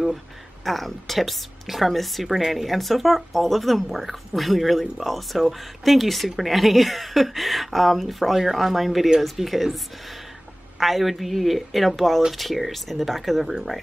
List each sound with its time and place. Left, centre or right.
0.7 s speech: centre
2.2 s speech: centre
8.7 s speech: centre
10.8 s speech: centre